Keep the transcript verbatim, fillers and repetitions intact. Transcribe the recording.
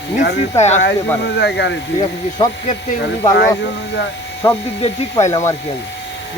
নিশ্চিন্তায় আসতে পারে। অনুযায়ী গাড়ি ঠিক আছে কি সব ক্ষেত্রেই উনি ভালো আছে, অনুযায়ী সব দিক দিয়ে ঠিক পাইলাম আর কি আমি।